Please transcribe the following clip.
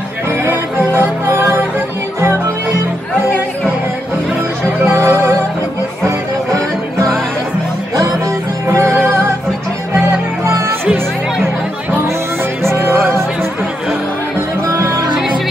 She's good. She's pretty good.